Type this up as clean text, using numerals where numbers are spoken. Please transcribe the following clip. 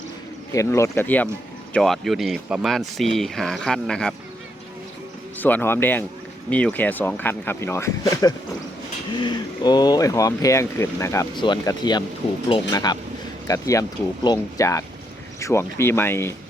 เห็นรถกระเทียมจอดอยู่นี่ประมาณ4-5คันนะครับ ส่วนหอมแดงมีอยู่แค่2คันครับพี่น้อง โอ้ยหอมแพงขึ้นนะครับ ส่วนกระเทียมถูกลงนะครับ กระเทียมถูกลงจากช่วงปีใหม่